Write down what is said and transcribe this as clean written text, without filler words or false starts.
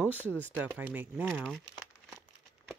Most of the stuff I make now.